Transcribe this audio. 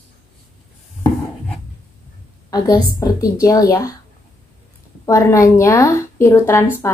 Agak seperti gel ya. Warnanya biru transparan.